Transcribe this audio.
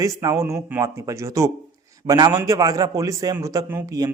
નાઓનું મોત નીપજ્યું હતું. બનાવ અંગે વાગરા પોલીસે મૃતકનું પીએમ.